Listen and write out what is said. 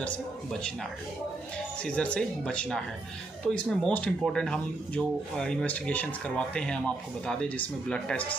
से बचना है, सीज़र से बचना है। तो इसमें मोस्ट इम्पॉर्टेंट हम जो इन्वेस्टिगेशंस करवाते हैं हम आपको बता दें, जिसमें ब्लड टेस्ट।